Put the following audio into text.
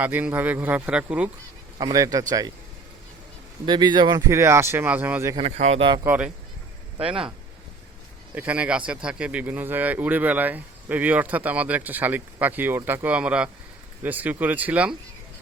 স্বাধীনভাবে ঘোরাফেরা করুক, আমরা এটা চাই। বেবি যখন ফিরে আসে মাঝে মাঝে এখানে খাওয়া দাওয়া করে, তাই না? এখানে গাছে থাকে, বিভিন্ন জায়গায় উড়ে বেড়ায় বেবি, অর্থাৎ আমাদের একটা শালিক পাখি, ওটাকেও আমরা রেস্কিউ করেছিলাম।